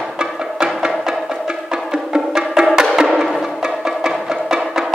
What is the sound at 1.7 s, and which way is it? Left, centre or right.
Music, centre.